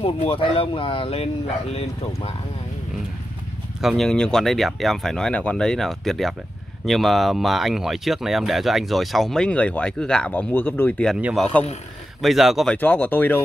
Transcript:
Một mùa thay lông là lên lại lên trổ mã ngay. Ừ. Không, nhưng con đấy đẹp, em phải nói là con đấy là tuyệt đẹp đấy. Nhưng mà anh hỏi trước này em để cho anh rồi, sau mấy người hỏi cứ gạ bảo mua gấp đôi tiền, nhưng bảo không, bây giờ có phải chó của tôi đâu.